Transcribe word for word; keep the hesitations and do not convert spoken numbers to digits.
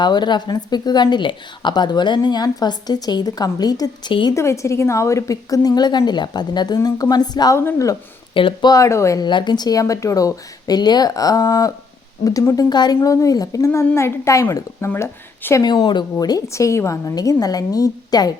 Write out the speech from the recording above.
ആ ഒരു റെഫറൻസ് പിക്ക് കണ്ടില്ലേ? അപ്പോൾ അതുപോലെ തന്നെ ഞാൻ ഫസ്റ്റ് ചെയ്ത് കംപ്ലീറ്റ് ചെയ്ത് വെച്ചിരിക്കുന്ന ആ ഒരു പിക്ക് നിങ്ങൾ കണ്ടില്ലേ? അപ്പോൾ അതിന്റെ അകത്ത് നിങ്ങൾക്ക് മനസ്സിലാവുന്നുണ്ടല്ലോ, എളുപ്പമാടോ, എല്ലാവർക്കും ചെയ്യാൻ പറ്റുമോ, വലിയ ബുദ്ധിമുട്ടും കാര്യങ്ങളൊന്നുമില്ല. പിന്നെ നന്നായിട്ട് ടൈം എടുക്കും. നമ്മൾ ക്ഷമയോടുകൂടി ചെയ്യുകയാണെന്നുണ്ടെങ്കിൽ നല്ല നീറ്റായിട്ട്.